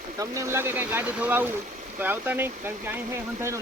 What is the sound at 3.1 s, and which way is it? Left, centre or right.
Speech, right.